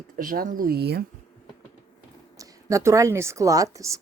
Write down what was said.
Жан-Луї. Натуральний склад.